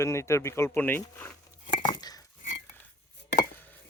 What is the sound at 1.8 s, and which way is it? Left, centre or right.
Dishes, left.